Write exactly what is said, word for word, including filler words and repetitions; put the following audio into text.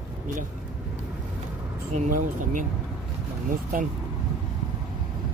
Mira, estos son nuevos también. Los Mustang.